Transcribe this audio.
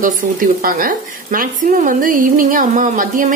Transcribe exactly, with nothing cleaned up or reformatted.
தோசை ஊற்றி வைப்பாங்க. மேக்ஸிமம் வந்து ஈவினிங்கே அம்மா மதியமே.